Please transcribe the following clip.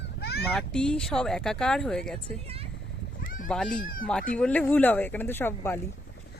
মাটি সব একাকার হয়ে গেছে, বালি, মাটি বললে ভুল হবে, এখানে তো সব বালি।